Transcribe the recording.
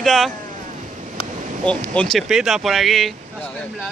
Un chispita por aquí.